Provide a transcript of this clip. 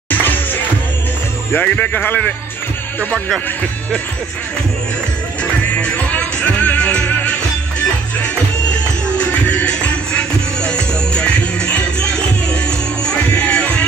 Yaa ngi nekk xale de te mag nga.